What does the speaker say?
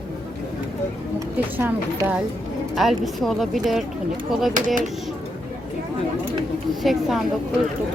Muhteşem güzel. Elbise olabilir, tunik olabilir. 89.